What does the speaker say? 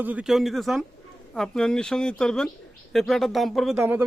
যদি কেউ নিতে চান আপনার নিঃসন্দেহে নিতে পারবেন। এই পেয়ারটার দাম পড়বে দামাদামি।